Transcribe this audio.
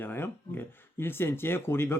이게 1cm의 고리 몇